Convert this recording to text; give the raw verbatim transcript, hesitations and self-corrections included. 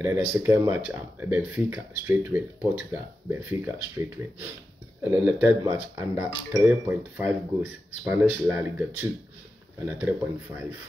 And then the second match, um, Benfica straight win, Portugal, Benfica straight win. And then the third match, under three point five goals, Spanish La Liga two, under three point five.